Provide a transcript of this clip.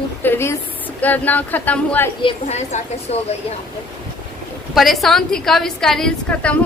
Reels करना खत्म हुआ, ये भैंस आके सो गई यहाँ पे। परेशान थी कब इसका रील्स खत्म।